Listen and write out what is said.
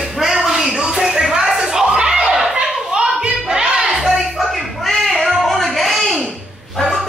Playing with me, dude. Take the glasses off. Okay, take them off. Get back. Steady fucking playing. I'm on the game. Like, what